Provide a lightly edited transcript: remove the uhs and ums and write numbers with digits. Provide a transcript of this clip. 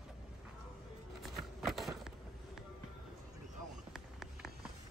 Look at that one.